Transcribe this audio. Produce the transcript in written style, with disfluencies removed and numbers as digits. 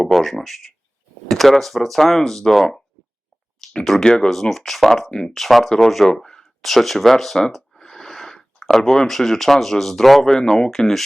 Pobożność. I teraz wracając do drugiego, znów czwarty rozdział, trzeci werset. Albowiem przyjdzie czas, że zdrowej nauki nie